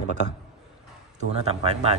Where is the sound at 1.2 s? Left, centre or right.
Centre.